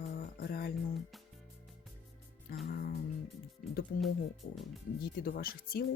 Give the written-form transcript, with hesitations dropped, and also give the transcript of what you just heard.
реальну допомогу дійти до ваших цілей.